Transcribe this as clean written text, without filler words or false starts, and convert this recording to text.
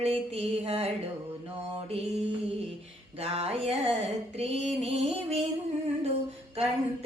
ಕುಳಿತಿಹಳು ನೋಡಿ, ಗಾಯತ್ರಿ ನೀವಿಂದು.